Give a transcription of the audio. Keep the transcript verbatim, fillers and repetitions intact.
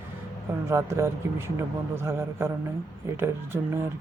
কারণ রাত্রে আর কি মেশিনটা বন্ধ থাকার কারণে এটার জন্য আর।